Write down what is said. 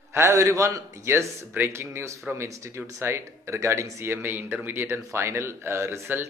Hi everyone, yes, breaking news from institute side regarding CMA intermediate and final result.